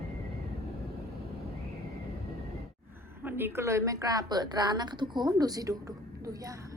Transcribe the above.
วันนี้ก็เลยไม่กล้าเปิดร้านนะคะทุกคนดูสิดูดูดูหญ้า